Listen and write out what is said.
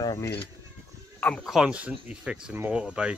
I mean, I'm constantly fixing motorbikes.